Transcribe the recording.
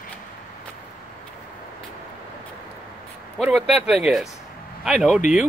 Wonder what that thing is. I know, do you?